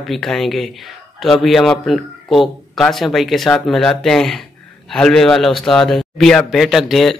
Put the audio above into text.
भी खाएंगे। तो अभी हम अपन को कासिम भाई के साथ मिलाते हैं, हलवे वाला उस्ताद। अभी आप बैठक।